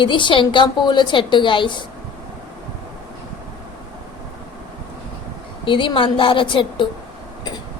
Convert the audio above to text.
ఇది శంఖం పూల చెట్టు గైస్. ఇది మందార చెట్టు.